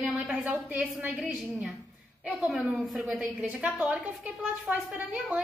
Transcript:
Minha mãe para rezar o terço na igrejinha. Eu, como eu não frequento a igreja católica, eu fiquei pro lado de fora esperando minha mãe.